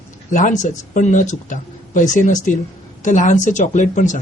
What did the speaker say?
लहानसंच, पण न चुकता. पैसे नसतील तर लहानसं चॉकलेट पण चालतं.